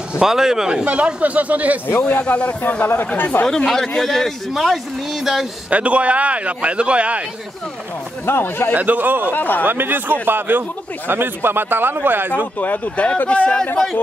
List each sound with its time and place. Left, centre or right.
0.2 s speech: centre
0.8 s speech: right
2.0 s speech: left
3.4 s a man's voice: centre
5.2 s speech: centre
5.7 s a man's voice: right
8.3 s speech: left
8.7 s speech: right
9.3 s speech: left
9.7 s speech: right
12.5 s speech: left